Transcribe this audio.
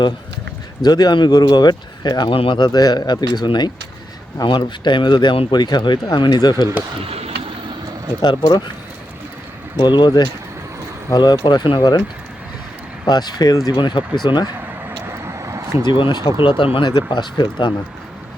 যদিও আমি গরু গবেট, আমার মাথাতে এত কিছু নাই। আমার টাইমে যদি এমন পরীক্ষা হইতো আমি নিজেও ফেল করতাম। তারপরও বলবো যে ভালোভাবে পড়াশোনা করেন। পাস ফেল জীবনে সব কিছু না, জীবনে সফলতার মানে যে পাস ফেল তা না।